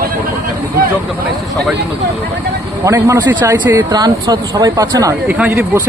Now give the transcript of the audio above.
করবো। দুর্যোগ যখন এসেছে, সবার জন্য দুর্যোগ আছে। অনেক মানুষই চাইছে এই ত্রাণ সবাই পাচ্ছে না, এখানে যদি বসে।